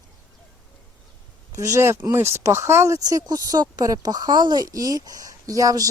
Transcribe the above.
Вже ми вспахали цей кусок, перепахали, і я вже.